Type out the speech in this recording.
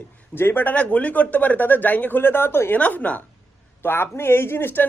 যেই বেটারা গুলি করতে পারে তাদের জাইঙ্গা খুলে দেওয়া তো এনাফ না। তো আপনি এই জিনিসটা।